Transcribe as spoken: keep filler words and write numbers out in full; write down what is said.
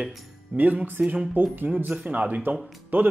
Mesmo que seja um pouquinho desafinado. Então, toda